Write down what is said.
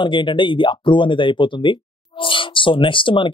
మనకి ఏంటంటే ఇది అప్రూవ్ అనేది అయిపోతుంది. సో నెక్స్ట్ మనకి.